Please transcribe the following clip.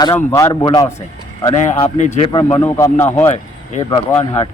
વારંવાર બોલાવશે અને આપની જે પણ મનોકામના હોય એ ભગવાન.